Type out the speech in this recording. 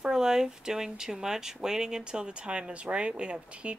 For life, doing too much, waiting until the time is right. We have